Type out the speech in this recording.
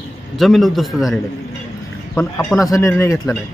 जमीन उद्ध्वस्त झालेली आहे. पण आपण असा निर्णय घेतलेला आहे.